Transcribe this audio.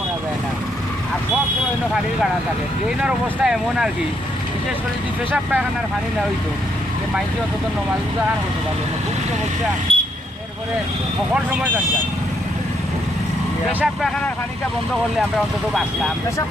করা যায় না। আর সব সময় অন্য পানির গাড়া থাকে। ড্রেনের অবস্থা এমন আর কি, বিশেষ করে যদি পেশাব পায়খানার পানি না হইতো, যে মাইকে অন্তত নমাজ রোজা খান করতে পারলো না, খুবই সমস্যা। এরপরে সকল সময় যান পেশাব পায়খানার পানিটা বন্ধ করলে আমরা অন্তত বাঁচলাম। পেশাব।